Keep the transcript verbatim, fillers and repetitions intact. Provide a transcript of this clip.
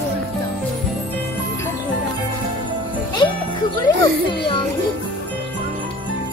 Elini kıvırıyorsun yani.